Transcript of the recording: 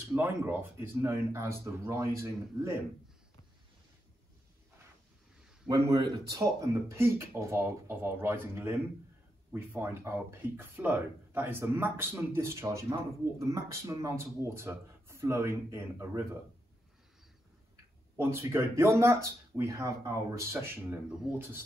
Line graph is known as the rising limb. When we're at the top and the peak of our rising limb, we find our peak flow. That is the maximum discharge, the amount of water, the maximum amount of water flowing in a river. Once we go beyond that, we have our recession limb. The water